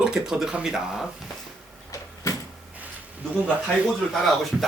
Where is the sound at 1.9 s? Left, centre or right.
Left.